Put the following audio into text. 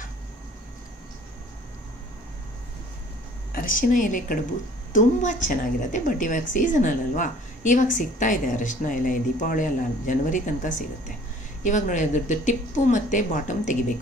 ಅರಿಶಿನ ಎಲೆ ಕಡುಬು ತುಂಬ ಚೆನ್ನಾಗಿರುತ್ತೆ. ಬಟ್ ಇವಾಗ ಸೀಸನಲ್ಲಲ್ವಾ, ಇವಾಗ ಸಿಗ್ತಾ ಇದೆ ಅರಿಶಿನ ಎಲೆ. ದೀಪಾವಳಿ ಅಲ್ಲ, ಜನವರಿ ತನಕ ಸಿಗುತ್ತೆ. ಇವಾಗ ನೋಡಿ, ಅದ್ರದ್ದು ಟಿಪ್ಪು ಮತ್ತು ಬಾಟಮ್ ತೆಗಿಬೇಕು.